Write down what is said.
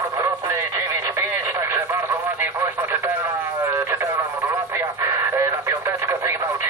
Odwrotny 9.5, także bardzo ładnie, głośno, czytelna modulacja. Na piąteczkę sygnał.